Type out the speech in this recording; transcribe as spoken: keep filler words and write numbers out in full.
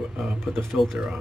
uh, put the filter on.